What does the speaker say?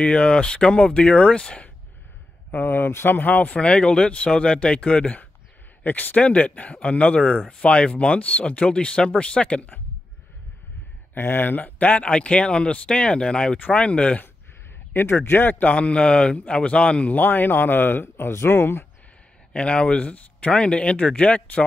The scum of the earth somehow finagled it so that they could extend it another 5 months until December 2nd. And that I can't understand. And I was trying to interject on, I was online on a Zoom, and I was trying to interject so